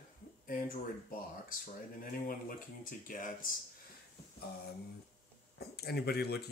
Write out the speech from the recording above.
Android box, right? And anyone looking to get, anybody looking